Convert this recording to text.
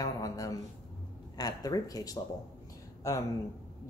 Out on them at the ribcage level.